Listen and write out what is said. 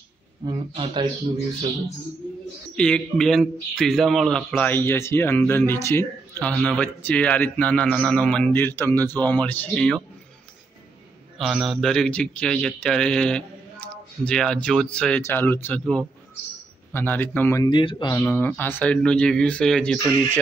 આ ટાઈપનું વ્યૂ છે. એક, બે, ત્રીજા માળ આપણે આવી ગયા છીએ અંદર નીચે, અને વચ્ચે આ રીતના નાના નાના મંદિર તમને જોવા મળશે અહીંયા. અને દરેક જગ્યાએ અત્યારે જે આ જ્યોત છે એ ચાલુ જ છે, જુઓ. અને આ રીતનું મંદિર અને આ સાઈડનું જે વ્યૂ છે હજી તો નીચે.